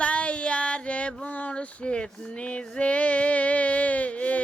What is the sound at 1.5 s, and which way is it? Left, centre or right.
Female singing, left.